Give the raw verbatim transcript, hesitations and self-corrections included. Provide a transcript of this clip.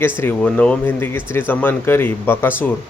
केसरी व नवम हिंद केसरीचा मानकरी बकासूर.